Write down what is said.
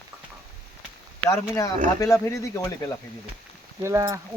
4 મહિના આ પેલા ફેરી હતી કે ઓલી પેલા ફેરી હતી? પેલા.